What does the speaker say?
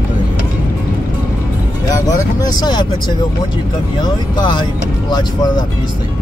E agora começa a época de você ver um monte de caminhão e carro aí pro lado de fora da pista aí.